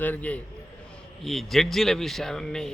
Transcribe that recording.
జరిగే ఈ జడ్జిల విషయాన్ని.